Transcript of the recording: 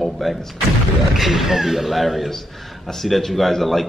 Mukbang. It's gonna be hilarious. I see that you guys are liking.